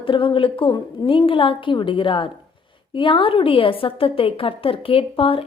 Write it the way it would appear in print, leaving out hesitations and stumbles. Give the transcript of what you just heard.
உபத்திரவங்களுக்கும் நீங்களாக்கி விடுகிறார். யாருடைய சத்தத்தை கர்த்தர் கேட்பார்?